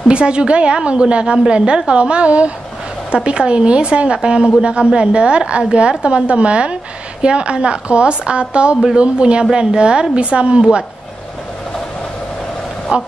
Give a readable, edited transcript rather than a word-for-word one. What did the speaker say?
Bisa juga ya menggunakan blender kalau mau. Tapi kali ini saya nggak pengen menggunakan blender agar teman-teman yang anak kos atau belum punya blender bisa membuat.